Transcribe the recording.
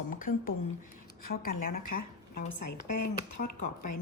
มเครื่องปรุงเข้ากันแล้วนะคะ เราใส่แป้งทอดกรอบไป